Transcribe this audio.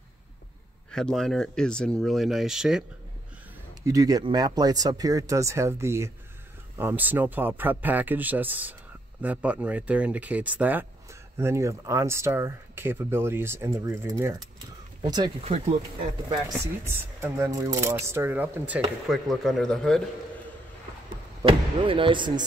Headliner is in really nice shape. You do get map lights up here. It does have the snowplow prep package. That button right there indicates that. And then you have OnStar capabilities in the rearview mirror. We'll take a quick look at the back seats, and then we will start it up and take a quick look under the hood. But really nice and